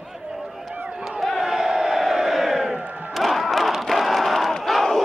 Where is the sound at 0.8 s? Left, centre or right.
Centre.